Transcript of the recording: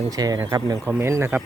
งแชร์นะครับหนึ่งคอมเมนต์นะครับ